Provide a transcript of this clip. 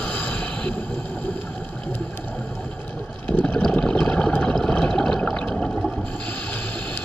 (no speech)